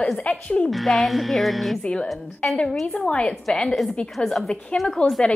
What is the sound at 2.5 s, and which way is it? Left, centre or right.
A woman's voice, left.